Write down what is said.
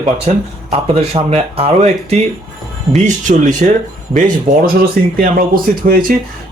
পাচ্ছেন আপনাদের সামনে আরও একটি 20-40-এর বেশ বড় সড়ো সিঙ্ক নিয়ে আমরা উপস্থিত হয়েছি।